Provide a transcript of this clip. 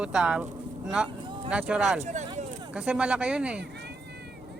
Yuta, na, natural. Kasi malaki yun eh.